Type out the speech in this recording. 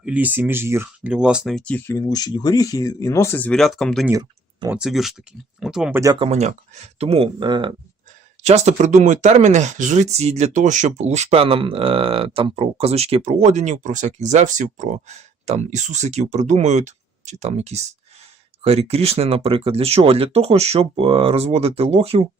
Лісі між гір для власної втіхи він лущить горіх і носить звіряткам до нір. О, це вірш такий. От вам бадяка-маняка. Тому часто придумують терміни жреці для того, щоб лушпенам там про казочки про Одинів, про всяких Зевсів, про там Ісусиків придумують, чи там якісь Харі Крішни, наприклад. Для чого? Для того, щоб розводити лохів.